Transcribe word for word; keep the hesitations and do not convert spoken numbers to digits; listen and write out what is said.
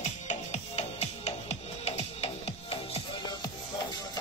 (no speech)